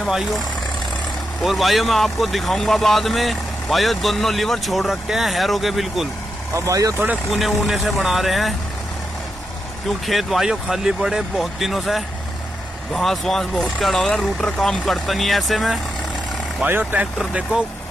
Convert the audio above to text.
भाइयों। और भाइयों मैं आपको दिखाऊंगा बाद में। भाइयों दोनों लीवर छोड़ रखे हैं हैरो के बिल्कुल। अब भाइयों थोड़े कूने ऊने से बना रहे हैं, क्यों खेत भाइयों खाली पड़े बहुत दिनों से, घास वास बहुत कड़ा हो रहा, रूटर काम करता नहीं है ऐसे में। भाइयों ट्रैक्टर देखो।